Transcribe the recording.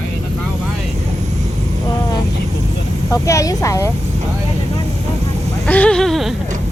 โอ้ เขาแก่อยู่ใส